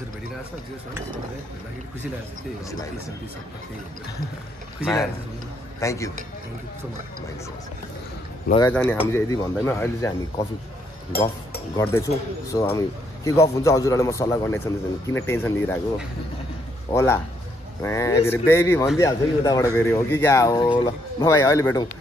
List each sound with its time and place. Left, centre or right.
5.8 s a man's voice: centre
8.5 s a man's voice: centre
11.1 s speech: left
11.7 s a man's voice: centre
16.9 s a man's voice: centre